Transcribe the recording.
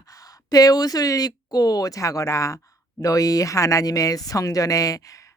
베옷을 입고 자거라. 너희 하나님의 성전에.